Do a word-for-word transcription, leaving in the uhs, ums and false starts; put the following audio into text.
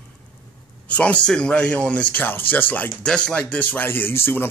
So I'm sitting right here on this couch, just like, just like this right here. You see what I'm